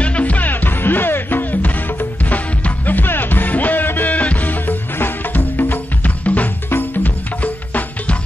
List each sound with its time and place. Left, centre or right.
0.0 s music: left